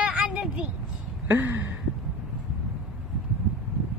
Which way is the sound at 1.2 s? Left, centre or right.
Right.